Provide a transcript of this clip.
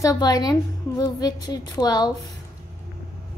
The button, move it to 12.